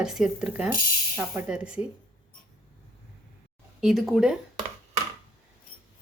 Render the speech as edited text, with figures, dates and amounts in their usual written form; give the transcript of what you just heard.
அரிசி எடுத்திருக்கேன், சாப்பாட்டு அரிசி. இது கூட.